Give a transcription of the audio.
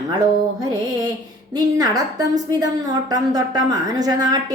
ഞങ്ങളോ ഹരേ. നിന്നടത്തം സ്മിതം നോട്ടം തൊട്ട മാനുഷനാട്യ.